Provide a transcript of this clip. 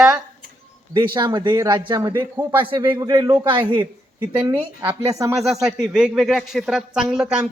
देशामध्ये, राज्यामध्ये खूप असे वेगवेगळे लोक आहेत की त्यांनी आपल्या समाजासाठी वेगवेगळ्या क्षेत्रात चांगलं काम.